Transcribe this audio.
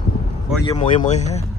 और ये मोए मोए है।